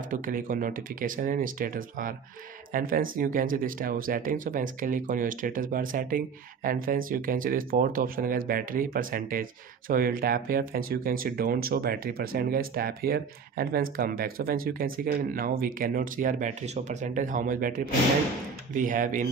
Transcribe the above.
To click on notification and status bar, and friends, you can see this type of setting. So friends, click on your status bar setting, and friends, you can see this fourth option guys, battery percentage. So you'll tap here. Friends, you can see don't show battery percent guys, tap here, and friends, come back. So friends, you can see guys, now we cannot see our battery show percentage, how much battery percent we have in.